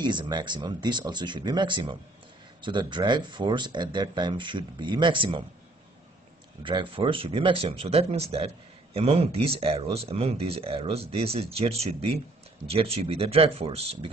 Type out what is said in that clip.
Is maximum, this also should be maximum. So the drag force at that time should be maximum. Drag force should be maximum. So that means that among these arrows, this is Z should be the drag force.